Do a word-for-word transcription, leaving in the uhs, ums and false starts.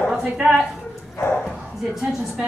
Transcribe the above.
I'll take that. The attention span.